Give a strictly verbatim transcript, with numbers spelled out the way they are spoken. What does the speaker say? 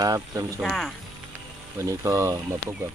ครับท่านผู้ชม จ้า วันนี้ก็มาพบกับ